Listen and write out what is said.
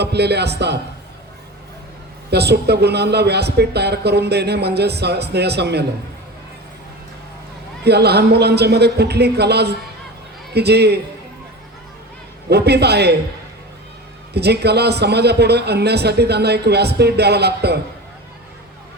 लपलेले असतात, त्या सुप्त गुणांना व्यासपीठ तयार करून देणे म्हणजे स्नेहसंमेलन. या लहान मुलांच्या मध्ये कुठली कला की जी गुपित आहे, ती जी कला समाजापुढे आणण्यासाठी त्यांना एक व्यासपीठ द्यावं लागतं.